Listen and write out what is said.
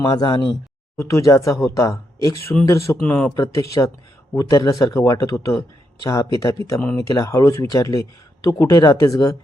माझा आणि ऋतुजाचा होता. एक सुंदर स्वप्न प्रत्यक्षात उतरल्यासारखं वाटत होतं. चहा पिता पिता मग मी तिला हळूच विचारले, तू कुठे राहतेस गं?